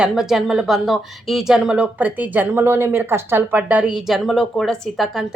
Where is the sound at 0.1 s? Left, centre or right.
Centre.